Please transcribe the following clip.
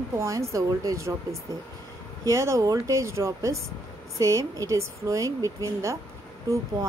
Points the voltage drop is there. Here the voltage drop is same, it is flowing between the 2 points.